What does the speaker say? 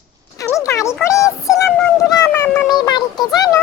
আমি গাড়ি করে এসেছিলাম বন্ধুরা মাম্মামের বাড়িতে, জানো?